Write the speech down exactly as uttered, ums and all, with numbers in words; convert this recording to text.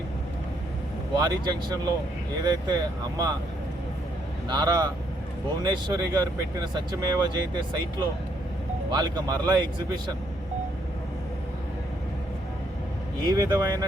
Quarry జంక్షన్లో ఏదైతే అమ్మ నారా భువనేశ్వరి గారు పెట్టిన సత్యమేవ జయతే సైట్లో వాళ్ళకి మరలా ఎగ్జిబిషన్, ఈ విధమైన.